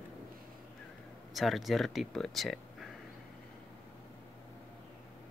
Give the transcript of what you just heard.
Charger tipe C.